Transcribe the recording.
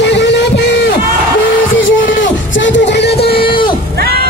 Apa? Mahasiswa satu kata.